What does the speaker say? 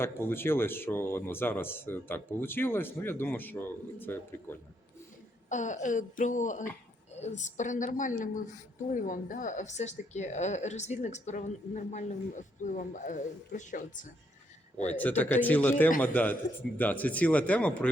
Так вийшло, що, ну, зараз так вийшло. Ну, я думаю, що це прикольно. Про з паранормальним впливом, да, все ж таки, розвідник з паранормальним впливом, про що це? Ой, це така ціла тема, да, це ціла тема, про